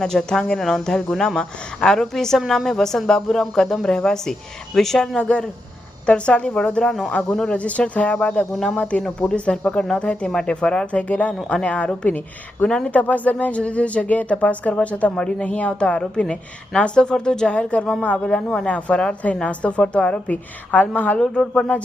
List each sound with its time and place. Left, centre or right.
0.0 s speech: centre
5.1 s speech: centre
8.4 s speech: centre
8.7 s speech: left
12.6 s speech: centre
12.9 s speech: left
16.0 s speech: centre
18.6 s speech: left
21.2 s speech: centre